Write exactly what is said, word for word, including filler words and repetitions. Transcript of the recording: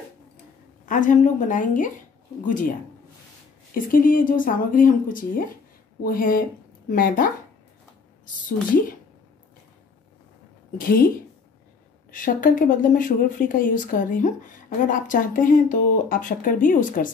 आज हम लोग बनाएंगे गुजिया। इसके लिए जो सामग्री हमको चाहिए वो है मैदा, सूजी, घी। शक्कर के बदले मैं शुगर फ्री का यूज़ कर रही हूँ। अगर आप चाहते हैं तो आप शक्कर भी यूज़ कर सकते हैं।